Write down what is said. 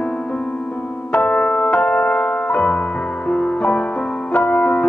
(no speech)